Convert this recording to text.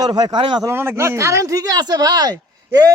ভাই, কারেন্ট আসলো না নাকি? কারেন্ট ঠিকই আছে ভাই।